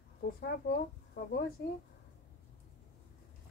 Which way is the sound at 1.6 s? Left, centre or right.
Left.